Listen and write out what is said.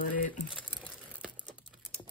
It.